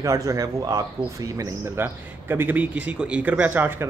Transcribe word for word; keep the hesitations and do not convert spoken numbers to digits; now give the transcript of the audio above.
Card जो है वो आपको फ्री में नहीं मिल रहा। कभी कभी किसी को एक रुपया चार्ज कर।